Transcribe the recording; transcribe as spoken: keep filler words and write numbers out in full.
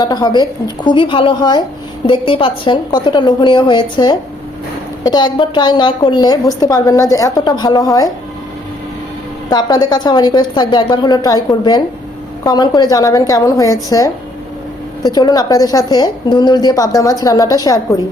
হবে, খুবই ভালো হয়। দেখতেই পাচ্ছেন কতটা লোভনীয় হয়েছে। এটা একবার ট্রাই না করলে বুঝতে পারবেন না যে এতটা ভালো হয়। তো আপনাদের কাছে আমার রিকোয়েস্ট থাকবে, একবার হলেও ট্রাই করবেন, কমেন্ট করে জানাবেন কেমন হয়েছে। তো চলুন আপনাদের সাথে ধুন্দুল দিয়ে পাবদা মাছ রান্নাটা শেয়ার করি।